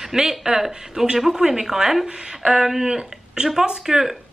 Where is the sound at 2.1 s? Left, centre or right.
Right.